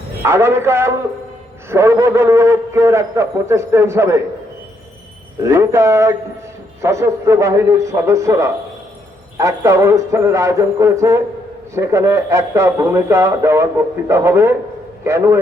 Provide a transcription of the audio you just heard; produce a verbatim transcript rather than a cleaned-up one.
আগামীকাল সর্বদলীয় ঐক্যের একটা প্রচেষ্টা হিসাবে রিটায়ার্ড সশস্ত্র বাহিনীর সদস্যরা একটা অনুষ্ঠানের আয়োজন করেছে, সেখানে একটা ভূমিকা দেওয়ার বক্তৃতা হবে। কেন?